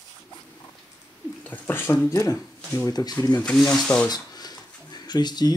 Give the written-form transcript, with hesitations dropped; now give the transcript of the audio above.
Так, прошла неделя моего этого эксперимента. У меня осталось 6 яиц.